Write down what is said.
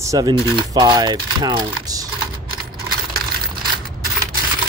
75 count.